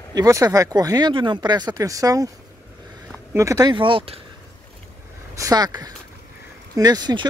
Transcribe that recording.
E você vai correndo e não presta atenção no que está em volta. Saca? Nesse sentido.